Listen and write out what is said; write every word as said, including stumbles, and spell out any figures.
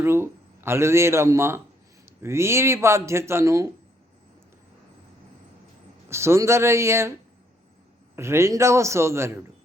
అలివేలమ్మ. వీరి బాధ్యతను సుందరయ్యర్ రెండవ సోదరుడు.